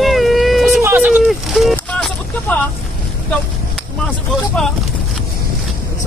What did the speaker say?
Oh, sumasagot! Sumasagot ka pa! Ikaw, sumasagot ka pa!